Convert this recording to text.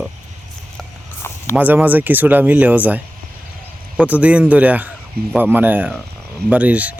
মাঝে মাঝে কিছুটা মিলেও যায়। কতদিন ধরে মানে বাড়ির।